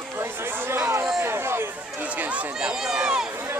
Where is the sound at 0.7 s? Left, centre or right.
Right.